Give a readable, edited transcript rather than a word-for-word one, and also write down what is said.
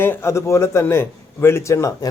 അതുപോലെ തന്നെ വെളിച്ചെണ്ണ. ഞാൻ